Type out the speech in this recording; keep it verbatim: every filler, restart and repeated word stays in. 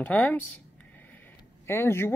Times. And you